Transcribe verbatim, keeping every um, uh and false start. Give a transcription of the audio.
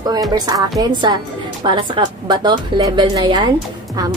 Member sa akin sa para sa bato level na yan. Um,